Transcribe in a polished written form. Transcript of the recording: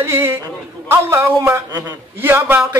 Allahumma ya baqi.